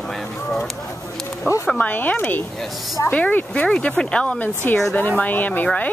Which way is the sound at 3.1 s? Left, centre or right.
Centre.